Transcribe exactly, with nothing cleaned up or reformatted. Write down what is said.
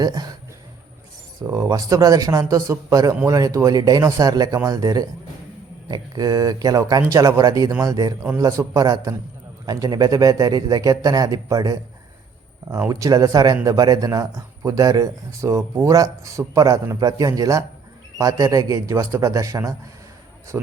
So ವಸ್ತು ಪ್ರದರ್ಶನ ಅಂತೂ ಸೂಪರ್. ಮೂಲನಿ ತೂವೊಲಿ ಡೈನೋಸಾರ್ ಲೆಕ್ಕ ಮಲ್ದೆರ್. ನೆಕ್ಕ್ ಕೆಲವು ಕಂಚಲ ಪೂರ ದೀದ್ ಮಲ್ದೆರ್, ಉಂದುಲ ಸೂಪರ್ ಆತುಂಡು. ಅಂಚನೆ ಬೇತೆ ಬೇತೆ ರೀತಿದ ಕೆತ್ತನೆ ಆದಿಪ್ಪಡ್, ಉಚ್ಚಿಲ ದಸರೆಂದ್ ಬರೆದಿನ ಪುದರ್. ಸೊ ಪೂರ ಸೂಪರ್ ಆತುಂಡು ಪ್ರತಿಯೊಂಜಿಲ ಪಾತೆರೆಗೆ ಇಜ್ಜಿ ವಸ್ತು ಪ್ರದರ್ಶನ. ಸೊ.